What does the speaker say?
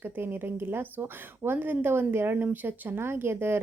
ಏನಿರಂಗಿಲ್ಲ. So 1ರಿಂದ 1-2 ನಿಮಿಷ ಚೆನ್ನಾಗಿ ಅದು.